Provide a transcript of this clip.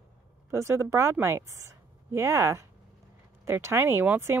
Those are the broad mites. Yeah, they're tiny. You won't see